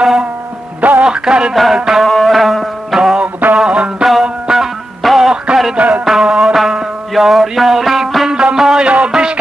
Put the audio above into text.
داغ کرده کارم، داغ داغ داغ داغ کرده کارم. یار یاری کن به ما یا.